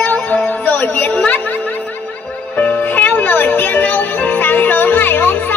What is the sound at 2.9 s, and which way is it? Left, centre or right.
Music, left.